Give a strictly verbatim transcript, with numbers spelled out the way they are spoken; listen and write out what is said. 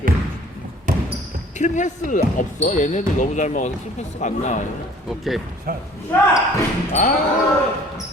Kill pass 없어? 얘네들 너무 잘 먹어서 kill pass가 안 나와요. 오케이. 아.